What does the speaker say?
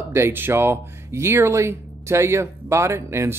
Update y'all yearly, tell you about it and